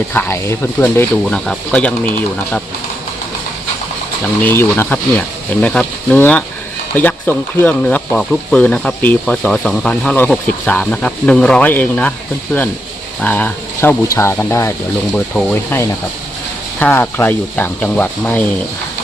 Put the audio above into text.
ถ่ายให้เพื่อนๆได้ดูนะครับ ก็ยังมีอยู่นะครับ ยังมีอยู่นะครับเนี่ยเห็นไหมครับ เนื้อพยัคฆ์ทรงเครื่องเนื้อปอกลูกปืนนะครับ ปีพศ 2563 นะครับ100 เองนะเพื่อนๆมาเช่าบูชากันได้ เดี๋ยวลงเบอร์โทรไว้ให้นะครับ ถ้าใครอยู่ต่างจังหวัดไม่